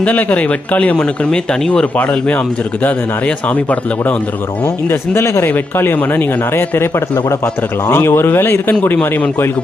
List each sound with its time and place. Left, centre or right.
0.0 s speech: left
2.0 s speech: left
4.6 s speech: left
5.7 s speech: left